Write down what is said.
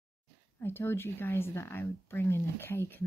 I told you guys that I would bring in a cake and